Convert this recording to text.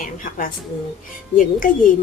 Hoặc là những cái gì.